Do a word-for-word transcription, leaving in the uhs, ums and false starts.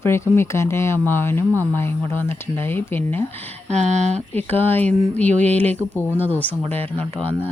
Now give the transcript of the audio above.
അപ്പോഴേക്കും ഇക്കാന്റെ അമ്മാവനും അമ്മായിയും കൂടെ വന്നിട്ടുണ്ടായി. പിന്നെ ഇക്ക യു എയിലേക്ക് പോകുന്ന ദിവസം കൂടെ ആയിരുന്നു കേട്ടോ അന്ന്.